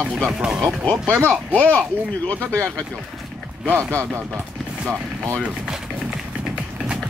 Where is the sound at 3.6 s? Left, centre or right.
Right.